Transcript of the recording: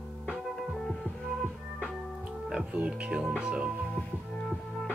That fool would kill himself.